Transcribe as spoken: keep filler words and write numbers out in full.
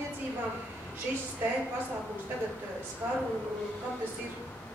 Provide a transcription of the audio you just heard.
Šis te pasākums tagad skar un, un kam tas ir?